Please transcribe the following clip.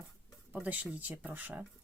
Podeślijcie, proszę.